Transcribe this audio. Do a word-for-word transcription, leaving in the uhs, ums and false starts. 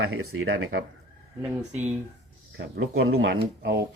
ให้ FC ได้ไหมครับ หนึ่งสี่ ครับรบกวนลุงหมันเอา